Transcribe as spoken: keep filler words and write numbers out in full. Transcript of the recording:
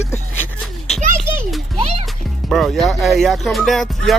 Bro, y'all, hey, y'all coming down? Y'all.